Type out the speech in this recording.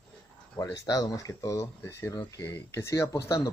O al Estado más que todo, decirlo que siga apostando.